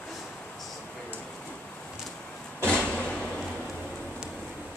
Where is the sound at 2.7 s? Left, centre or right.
Centre.